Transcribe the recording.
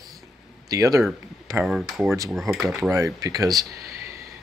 The other power cords were hooked up right, because